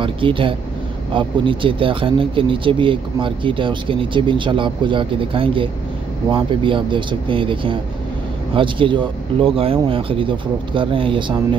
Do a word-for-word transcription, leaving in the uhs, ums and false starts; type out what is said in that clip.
Market है। आपको नीचे तहखाने के नीचे भी एक मार्केट है, उसके नीचे भी इंशाल्लाह आपको जाके दिखाएंगे। वहाँ पे भी आप देख सकते हैं। देखें, हज के जो लोग आए हुए हैं, ख़रीदो फरोख्त कर रहे हैं। ये सामने।